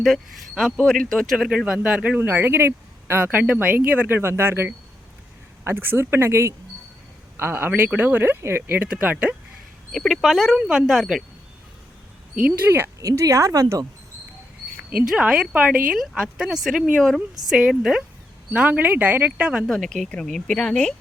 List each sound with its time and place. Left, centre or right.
0.0 s speech: centre
1.4 s speech: centre
9.9 s speech: centre
12.5 s speech: right
13.0 s speech: right
15.0 s a woman's voice: centre
19.6 s speech: centre